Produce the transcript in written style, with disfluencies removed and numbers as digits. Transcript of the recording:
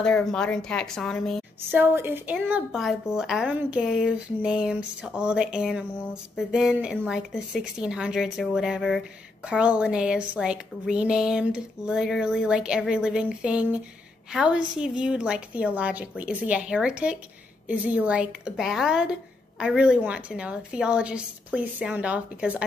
Of modern taxonomy. So if in the Bible Adam gave names to all the animals, but then in like the 1600s or whatever, Carl Linnaeus like renamed literally like every living thing, how is he viewed like theologically? Is he a heretic? Is he like bad? I really want to know. Theologists, please sound off because I